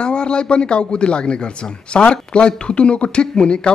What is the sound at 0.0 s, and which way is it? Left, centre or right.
A man's voice, left.